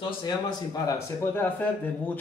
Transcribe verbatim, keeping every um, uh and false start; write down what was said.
Esto se llama sin parar. Se puede hacer de muchas.